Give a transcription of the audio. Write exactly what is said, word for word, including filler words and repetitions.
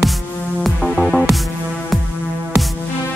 (no speech)